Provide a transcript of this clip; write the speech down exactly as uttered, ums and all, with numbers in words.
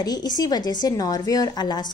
इसी वजह से नॉर्वे और अलास्का।